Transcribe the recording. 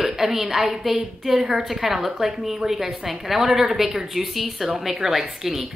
I mean, they did her to kind of look like me. What do you guys think? And I wanted her to make her juicy, so don't make her like skinny.